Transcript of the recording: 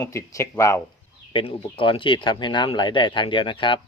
ติดเช็ควาล์วเป็นอุปกรณ์ที่ทำให้น้ำไหลได้ทางเดียวนะครับ